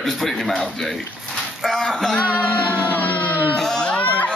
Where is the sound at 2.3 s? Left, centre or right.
Left.